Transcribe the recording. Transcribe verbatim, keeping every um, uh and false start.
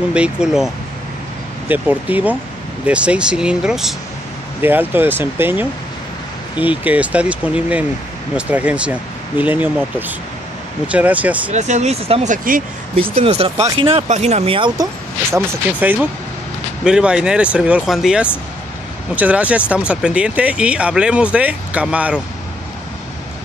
Un vehículo deportivo de seis cilindros de alto desempeño y que está disponible en nuestra agencia Milenio Motors. Muchas gracias. Gracias, Luis, estamos aquí. Visiten nuestra página, página Mi Auto. Estamos aquí en Facebook. Luis Rivadeneira y servidor Juan Díaz. Muchas gracias, estamos al pendiente y hablemos de Camaro.